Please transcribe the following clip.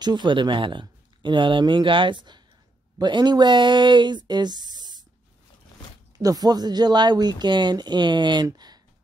Truth of the matter. You know what I mean, guys? But anyways, it's the 4th of July weekend, and